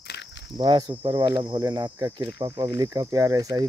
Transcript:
बस ऊपर वाला भोलेनाथ का कृपा, पब्लिक का प्यार ऐसा ही।